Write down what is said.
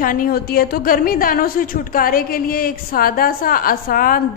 होती है। तो गर्मी दानों से छुटकारे के लिए एक सादा सा आसान।